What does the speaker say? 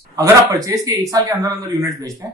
अगर आप परचेज के एक साल के अंदर अंदर यूनिट बेचते हैं।